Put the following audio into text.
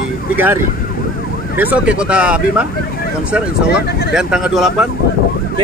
3 hari. Besok ke Kota Bima, konser insya Allah. Dan tanggal 28 ke